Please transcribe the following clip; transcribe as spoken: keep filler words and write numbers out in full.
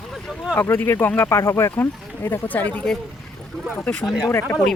অগ্রদ্বীপের গঙ্গা পার হবো এখন। এই দেখো চারিদিকে কত সুন্দর একটা পরিবেশ।